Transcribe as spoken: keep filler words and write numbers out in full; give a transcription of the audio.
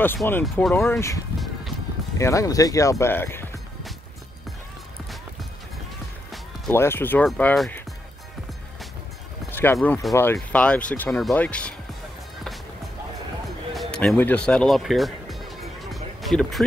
S one in Port Orange, and I'm gonna take you out back. The Last Resort Bar. It's got room for probably five, six hundred bikes. And we just settle up here. Get a pre